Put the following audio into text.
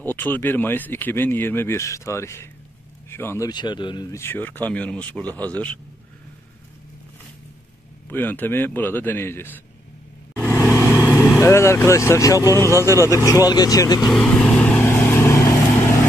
31 Mayıs 2021 tarih. Şu anda biçer döverimiz biçiyor. Kamyonumuz burada hazır. Bu yöntemi burada deneyeceğiz. Evet arkadaşlar, şablonumuzu hazırladık. Çuval geçirdik.